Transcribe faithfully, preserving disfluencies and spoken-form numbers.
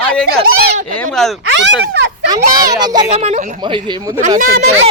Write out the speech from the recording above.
ఏం కాదు, ఏం కాదు, కుట్టదు. అన్న, ఆమెను జరగమను. అమ్మా, ఇది ఏముంది నాకు?